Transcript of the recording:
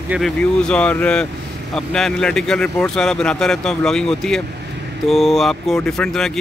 के रिव्यूज़ और अपना एनालिटिकल रिपोर्ट्स वगैरह बनाता रहता हूँ, व्लॉगिंग होती है, तो आपको डिफरेंट तरह की।